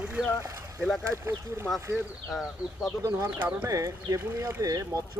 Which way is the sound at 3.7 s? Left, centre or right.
Right.